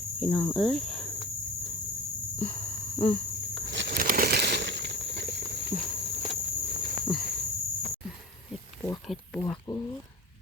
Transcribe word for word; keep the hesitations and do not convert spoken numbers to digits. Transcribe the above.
พี่น้องเอ้ย อืม เห็ดปวกเห็ดปวกโอ้